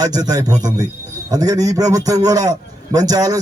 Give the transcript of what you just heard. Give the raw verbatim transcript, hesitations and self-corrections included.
బాధ్యత అయిపోతుంది. అందుకని ఈ ప్రభుత్వం కూడా మంచి ఆలోచన.